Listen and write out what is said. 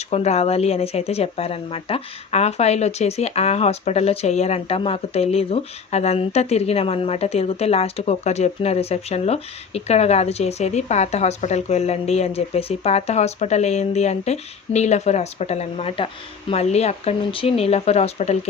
రావాలి అనేసి అయితే చెప్పారనమాట. ఆ ఫైల్ వచ్చేసి ఆ హాస్పిటల్లో చెయ్యరంట, మాకు తెలీదు. అదంతా తిరిగినామన్నమాట. తిరిగితే లాస్ట్కి ఒక్కరు చెప్పిన రిసెప్షన్లో ఇక్కడ కాదు చేసేది, పాత హాస్పిటల్కి వెళ్ళండి అని చెప్పేసి. పాత హాస్పిటల్ ఏంది అంటే నీలోఫర్ హాస్పిటల్ అనమాట. మళ్ళీ అక్కడ నుంచి నీలోఫర్ హాస్పిటల్కి.